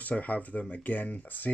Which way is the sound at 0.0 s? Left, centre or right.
Left.